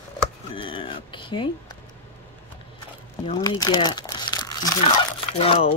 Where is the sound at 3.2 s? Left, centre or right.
Left.